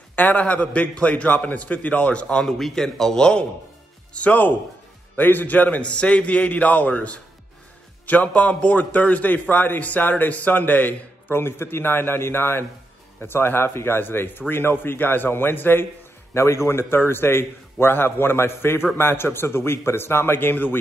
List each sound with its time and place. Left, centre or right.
0.1 s a man's voice: left
4.1 s a man's voice: left
16.3 s a man's voice: left